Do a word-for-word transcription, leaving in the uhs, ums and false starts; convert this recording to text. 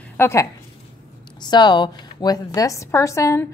Okay, so with this person,